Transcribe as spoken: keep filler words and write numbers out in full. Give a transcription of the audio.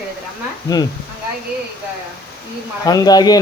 ಹೇಳಿದ್ರಮ್ಮ. ಹ್ಞೂ. ಹಂಗಾಗಿ ಈಗ ಈಗ. ಹಾಗಾಗಿ.